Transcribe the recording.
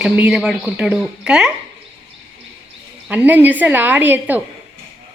ఇట్లా మీద పడుకుంటాడు కదా. అన్నం చేస్తే లాడి ఎత్తావు.